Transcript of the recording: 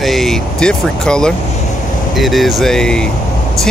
A different color. It is a